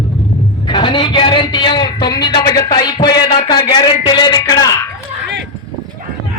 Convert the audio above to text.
కానీ గ్యారంటీ 9వ జత అయిపోయేదాకా గ్యారంటీ లేదు ఇక్కడ.